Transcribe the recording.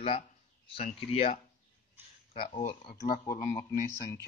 संक्रिया का और अगला कॉलम अपने संख्या।